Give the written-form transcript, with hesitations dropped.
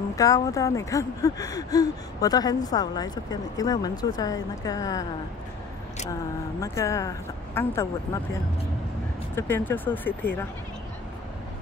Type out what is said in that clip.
高的，你看，我都很少来这边，因为我们住在那个安德伍那边，这边就是 city 了。